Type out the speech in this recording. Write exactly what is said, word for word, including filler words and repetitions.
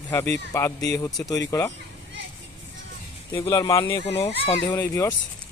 Heavy পাত দিয়ে হচ্ছে তৈরি করা। তো এগুলার মান নিয়ে কোনো সন্দেহ নেই ভিউয়ার্স।